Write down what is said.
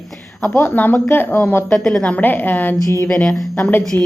അപ്പോൾ നമുക്ക് മൊത്തത്തിൽ നമ്മുടെ ജീവന്, നമ്മുടെ